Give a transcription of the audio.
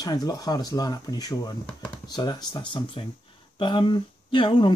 Chain's a lot harder to line up when you shorten, so that's something. But yeah, all in all,